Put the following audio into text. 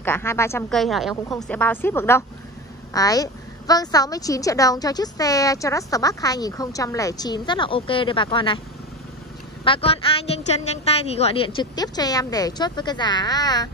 Cả 200-300 cây là em cũng không sẽ bao ship được đâu. Đấy. Vâng, 69 triệu đồng cho chiếc xe Chevrolet Spark 2009 rất là ok đây bà con này. Bà con ai nhanh chân nhanh tay thì gọi điện trực tiếp cho em để chốt với cái giá.